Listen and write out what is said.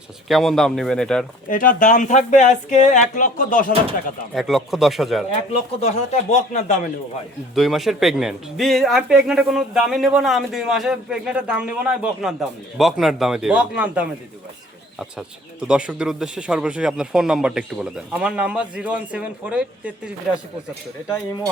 আচ্ছা, কেমন দাম নেবেন এটার? এটার দাম থাকবে আজকে 1,10,000 টাকা দাম। 1,10,000। 1,10,000 টাকা বকনার দামে নেবো ভাই। 2 মাসের প্রেগনেন্ট। আমি প্রেগনেন্টের কোনো দামে নেবো না, আমি 2 মাসের প্রেগনেন্টের দাম নেবো না, আমি বকনার দাম নেবো। বকনার দামে দেবেন? বকনার দামে দিয়ে দেবো আজকে। আচ্ছা আচ্ছা, তো দর্শকদের উদ্দেশ্যে সর্বশেষ আপনার ফোন নাম্বারটা একটু বলে দেন। আমার নাম্বার 01748338275, এটা ইমো।